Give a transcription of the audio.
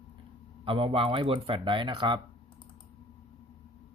เอามาวางไว้บนแฟลชไดรฟ์นะครับ